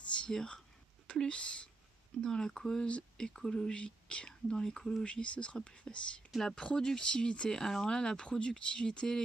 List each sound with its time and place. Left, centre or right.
0.3 s speech: centre
5.0 s speech: left
6.3 s speech: centre